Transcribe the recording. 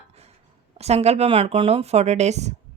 ಸಂಕಲ್ಪ ಮಾಡಿಕೊಂಡು 40 ಡೇಸ್.